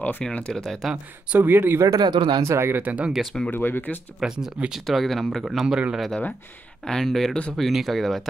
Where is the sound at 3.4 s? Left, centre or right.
Left.